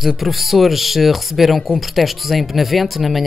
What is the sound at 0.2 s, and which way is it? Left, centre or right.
Speech, centre.